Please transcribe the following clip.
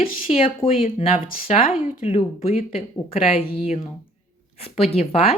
Вірші якої навчають любити Україну. Сподіваюся,